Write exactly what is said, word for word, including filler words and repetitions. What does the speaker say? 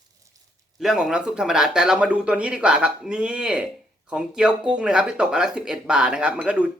เรื่องของน้ำซุปธรรมดา แต่เรามาดูตัวนี้ดีกว่าครับ นี่ของเกี๊ยวกุ้งนะครับที่ตกอันละสิบเอ็ด บาทนะครับ มันก็ดู